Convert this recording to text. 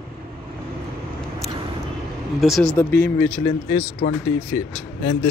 This is the beam which length is 20 feet, and this